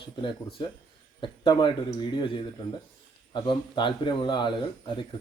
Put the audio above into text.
ഷിപ്പിനെ കുറിച്ച് വ്യക്തമായിട്ടൊരു വീഡിയോ ചെയ്തിട്ടുണ്ട്. അപ്പം താല്പര്യമുള്ള ആളുകൾ അത്.